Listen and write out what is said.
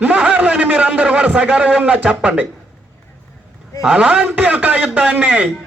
మహర్లని మీరందరూ కూడా సగర్వంగా చెప్పండి. అలాంటి ఒక యుద్ధాన్ని